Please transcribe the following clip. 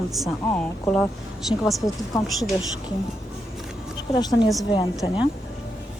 O, kula śniegowa z pozytywką 3 dyszki. Szkoda, że to nie jest wyjęte, nie?